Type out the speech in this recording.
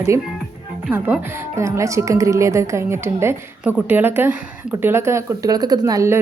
മതി. അപ്പോൾ ഞങ്ങളെ ചിക്കൻ ഗ്രില്ല് ചെയ്ത് കഴിഞ്ഞിട്ടുണ്ട്. അപ്പോൾ കുട്ടികൾക്കൊക്കെ ഇത് നല്ലൊരു.